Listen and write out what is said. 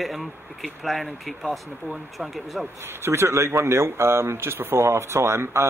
And we keep playing and keep passing the ball and try and get results. So we took lead 1-0 just before half time.